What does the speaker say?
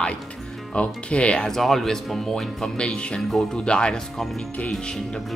Okay, as always, for more information, go to the Iris Communication,